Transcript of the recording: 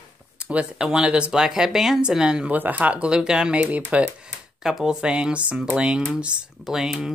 with one of those black headbands, and then with a hot glue gun, maybe put a couple things, some blings,